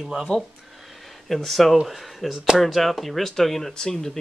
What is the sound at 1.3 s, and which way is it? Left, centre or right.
Speech, centre.